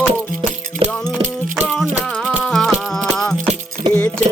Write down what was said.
যন্ত্রণা। বেঁচে।